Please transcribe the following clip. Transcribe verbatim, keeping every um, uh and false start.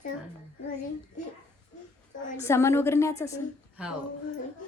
सामान वगैरे न्यायचं असेल. हो.